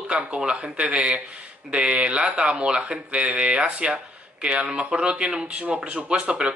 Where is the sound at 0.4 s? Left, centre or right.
Right.